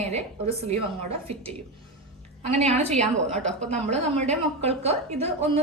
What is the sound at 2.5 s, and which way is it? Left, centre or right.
Speech, centre.